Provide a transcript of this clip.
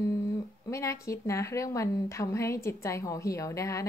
ไม่น่าคิดนะ เรื่องมันทำให้จิตใจห่อเหี่ยวนะคะ